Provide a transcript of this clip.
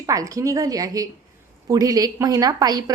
पालखी निघाली आहे. पुढील एक महिना पायी.